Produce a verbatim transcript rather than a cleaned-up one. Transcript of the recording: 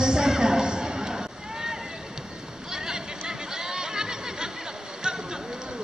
Server.